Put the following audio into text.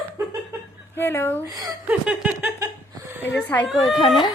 Hello, এই যে psycho এখানে।